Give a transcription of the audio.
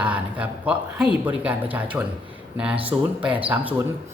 นะครับ เพราะให้บริการประชาชนนะ0830